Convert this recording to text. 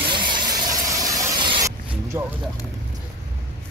اینجا بده.